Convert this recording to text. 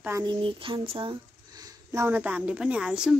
पानी नि खान्छ। लाउन त हामीले पनि हाल्छौँ।